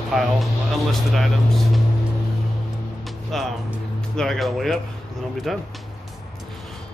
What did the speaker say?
Pile, my unlisted items that I gotta weigh up, and then I'll be done.